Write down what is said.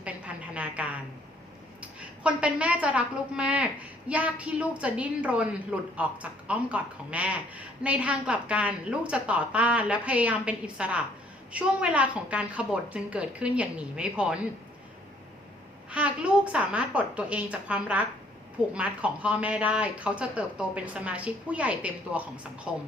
เป็นพันธนาการ คนเป็นแม่จะรักลูกมาก ยากที่ลูกจะดิ้นรนหลุดออกจากอ้อมกอดของแม่ ในทางกลับกันลูกจะต่อต้านและพยายามเป็นอิสระ ช่วงเวลาของการขบถจึงเกิดขึ้นอย่างหนีไม่พ้น หากลูกสามารถปลดตัวเองจากความรักผูกมัดของพ่อแม่ได้ เขาจะเติบโตเป็นสมาชิกผู้ใหญ่เต็มตัวของสังคม